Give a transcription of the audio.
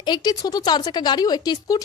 একটি ছোট চারচাকা গাড়ি ও একটি স্কুটি।